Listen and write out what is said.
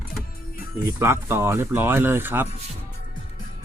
มีปลั๊กต่อเรียบร้อยเลยครับ